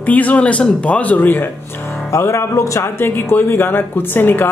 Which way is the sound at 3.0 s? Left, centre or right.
Left.